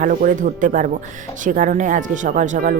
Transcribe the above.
ভালো করে ধরতে পারবো। সে কারণে আজকে সকাল সকাল।